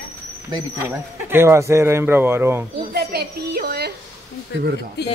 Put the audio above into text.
Baby, quiero ver. ¿Qué va a hacer hembra o varón? Un pepetillo, Un De verdad.